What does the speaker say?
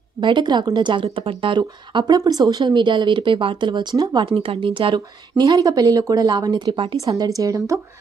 బయటకు రాకుండా జాగ్రత్త పడ్డారు. అప్పుడప్పుడు సోషల్ మీడియాలో వీరిపై వార్తలు వచ్చినా వాటిని ఖండించారు. నిహారిక పెళ్లిలో కూడా లావణ్య త్రిపాఠి సందడి చేయడంతో.